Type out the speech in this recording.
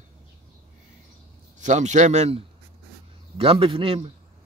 שם שמן גם בפנים.